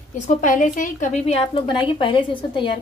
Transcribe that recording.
इसको पहले से ही कभी भी आप लोग बनाइए, पहले से इसको तैयार।